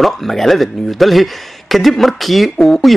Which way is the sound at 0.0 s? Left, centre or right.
Centre.